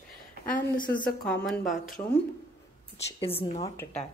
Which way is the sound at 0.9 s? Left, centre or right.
Left.